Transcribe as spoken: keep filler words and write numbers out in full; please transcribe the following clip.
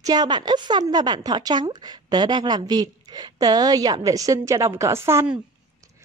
Chào bạn ếch xanh và bạn thỏ trắng, tớ đang làm việc. Tớ dọn vệ sinh cho đồng cỏ xanh.